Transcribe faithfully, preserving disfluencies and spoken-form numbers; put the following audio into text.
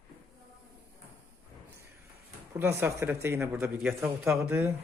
Buradan sağ tərəfdə yenə burada bir yataq otağıdır.